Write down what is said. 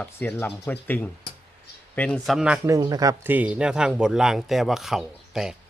เซียนลำห้วยตึง เป็นสำนักหนึ่งนะครับที่แนวทางบนล่างแต่ว่าเข่าแตก